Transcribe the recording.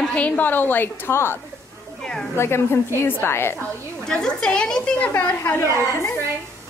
Champagne bottle, like, top. Yeah. Like, I'm confused by it. Does it say anything about how to open it?